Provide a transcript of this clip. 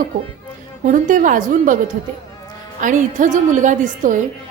नको म्हणून ते वाजवून बघत होते. आणि इथं जो मुलगा दिसतोय.